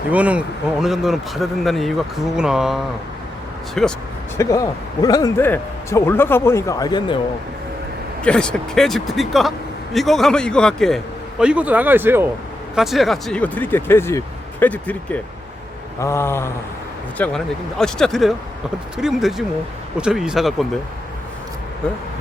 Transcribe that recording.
이거는 어느 정도는 받아야 된다는 이유가 그거구나. 제가 몰랐는데 제가 올라가 보니까 알겠네요. 개집 드릴까? 이거 가면 이거 갈게. 이것도 나가 있어요. 같이 해, 같이. 이거 드릴게. 개집 드릴게. 아, 웃자고 하는 얘기입니다. 아, 진짜 드려요? 드리면 되지 뭐. 어차피 이사 갈 건데. 네?